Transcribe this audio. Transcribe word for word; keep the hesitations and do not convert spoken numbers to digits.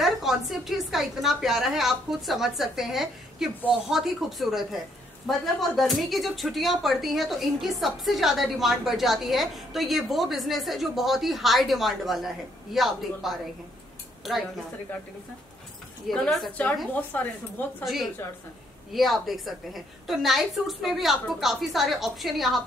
Concept ही इसका इतना प्यारा है, आप खुद समझ सकते हैं कि बहुत ही खूबसूरत है। मतलब और गर्मी की जब छुट्टियां पड़ती हैं तो इनकी सबसे ज्यादा डिमांड बढ़ जाती है। तो ये वो बिजनेस है जो बहुत ही हाई डिमांड वाला है। ये आप देख पा रहे हैं। राइट, इस तरह के आर्टिकल्स हैं। ये कलर चार्ट बहुत सारे हैं, बहुत सारे कलर चार्ट्स हैं, ये आप देख सकते हैं। तो नाइट सूट्स में भी आपको काफी सारे ऑप्शन यहाँ।